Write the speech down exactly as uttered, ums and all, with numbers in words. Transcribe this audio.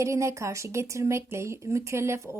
Yerine karşı getirmekle mükellef.